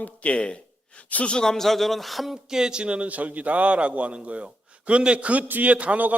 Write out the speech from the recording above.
함께, 추수감사절은 함께 지내는 절기다라고 하는 거예요. 그런데 그 뒤에 단어가